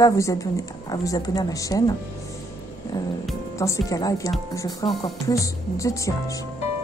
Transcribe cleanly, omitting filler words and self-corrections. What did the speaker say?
À vous abonner à ma chaîne. Dans ces cas-là, eh bien, je ferai encore plus de tirages.